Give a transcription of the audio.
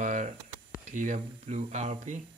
TWRP.